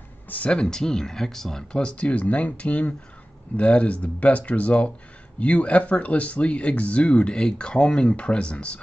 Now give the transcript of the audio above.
17. Excellent. Plus 2 is 19. That is the best result. You effortlessly exude a calming presence.